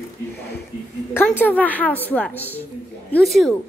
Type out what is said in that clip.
Come to our house, Rush. You too.